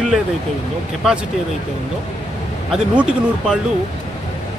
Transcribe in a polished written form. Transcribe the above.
ఏదైతే ఉందో, కెపాసిటీ ఏదైతే ఉందో అది 100కి 100 పాళ్ళు.